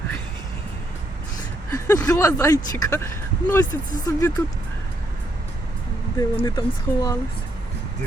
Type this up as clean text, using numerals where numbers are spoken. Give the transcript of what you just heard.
Два зайчика носяться собі тут. Де вони там сховались?